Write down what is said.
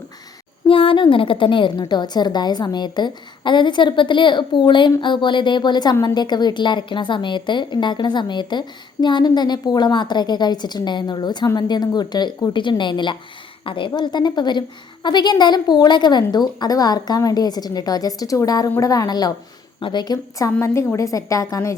ഞാനും ഇങ്ങനെയൊക്കെ തന്നെയായിരുന്നു കേട്ടോ ചെറുതായ സമയത്ത്. അതായത് ചെറുപ്പത്തിൽ പൂളയും അതുപോലെ ഇതേപോലെ ചമ്മന്തിയൊക്കെ വീട്ടിൽ അരയ്ക്കണ സമയത്ത്, ഉണ്ടാക്കണ സമയത്ത് ഞാനും തന്നെ പൂള മാത്രമൊക്കെ കഴിച്ചിട്ടുണ്ടായിരുന്നുള്ളൂ. ചമ്മന്തിയൊന്നും കൂട്ടിയിട്ടുണ്ടായിരുന്നില്ല. അതേപോലെ തന്നെ ഇപ്പോൾ വരും. അപ്പോഴേക്കും എന്തായാലും പൂളയൊക്കെ വെന്തു, അത് വാർക്കാൻ വേണ്ടി വെച്ചിട്ടുണ്ട് കേട്ടോ. ജസ്റ്റ് ചൂടാറും കൂടെ വേണമല്ലോ. അപ്പോഴേക്കും ചമ്മന്തിയും കൂടി സെറ്റാക്കാമെന്ന്.